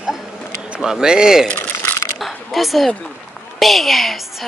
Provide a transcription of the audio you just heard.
It's my man. That's a big ass.